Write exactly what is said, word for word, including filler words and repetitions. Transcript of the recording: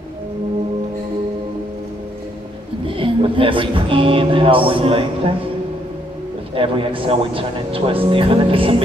With every inhale, we lengthen. With every exhale, we turn and twist, even if it's a